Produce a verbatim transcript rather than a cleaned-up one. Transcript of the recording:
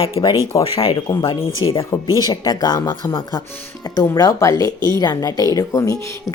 একেবারেই কষা এরকম বানিয়েছি। এই দেখো, বেশ একটা গা মাখা মাখা। আর তোমরাও পারলে এই রান্নাটা এরকমই।